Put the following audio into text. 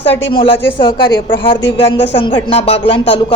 साठी मोलाचे सहकार्य प्रहार दिव्यांग संघटना बागलाण तालुका.